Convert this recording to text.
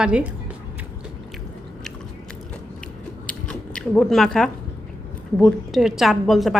পারি। বুট মাখা, বুটের চাট বলতে পারি।